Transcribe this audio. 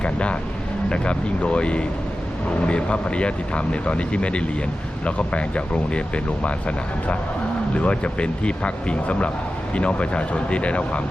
กันได้นะครับ ยิ่งโดย โรงเรียนพระปริยัติธรรมเนี่ยตอนนี้ที่ไม่ได้เรียนเราก็แปลงจากโรงเรียนเป็นโรงพยาบาลสนามซะหรือว่าจะเป็นที่พักพิงสำหรับพี่น้องประชาชนที่ได้รับความ